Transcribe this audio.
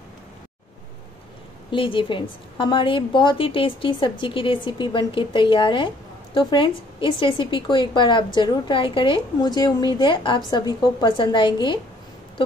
लीजिए फ्रेंड्स, हमारे बहुत ही टेस्टी सब्जी की रेसिपी बनके तैयार है। तो फ्रेंड्स, इस रेसिपी को एक बार आप ज़रूर ट्राई करें, मुझे उम्मीद है आप सभी को पसंद आएंगे। तो।